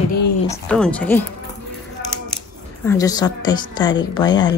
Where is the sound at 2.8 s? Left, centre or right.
Centre.